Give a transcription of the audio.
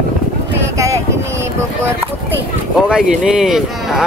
Ini kayak gini, bubur putih. Oh, kayak gini.